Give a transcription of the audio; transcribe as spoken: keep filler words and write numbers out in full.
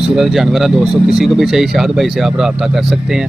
खूबसूरत जानवर है दोस्तों, किसी को भी चाहिए शाहिद भाई से आप राब्ता कर सकते हैं।